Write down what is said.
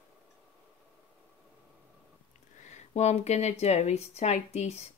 What I'm going to do is take this